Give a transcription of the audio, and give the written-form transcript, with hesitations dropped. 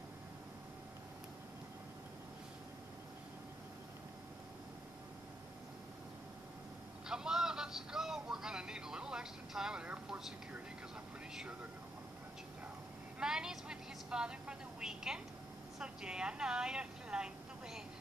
Come on, let's go. We're gonna need a little extra time at airport security because I'm pretty sure they're gonna want to pat you down. Manny's with his father for the weekend, so Jay and I are flying to Vegas.